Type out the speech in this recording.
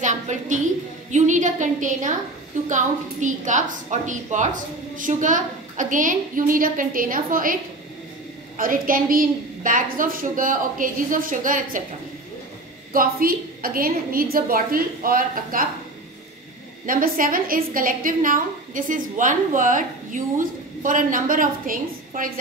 Example, tea. You need a container to count tea cups or teapots. Sugar, again, you need a container for it, or it can be in bags of sugar or kgs of sugar, etc. Coffee, again, needs a bottle or a cup. Number 7 is collective noun. This is one word used for a number of things. For example,